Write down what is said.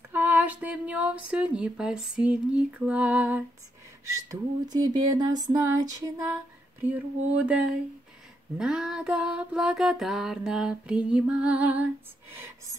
Каждым днем все непосильней кладь, что тебе назначено природой, надо благодарно принимать.